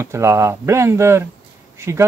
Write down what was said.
La blender și gata.